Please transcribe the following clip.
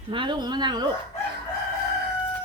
มาลูก มานั่งลูก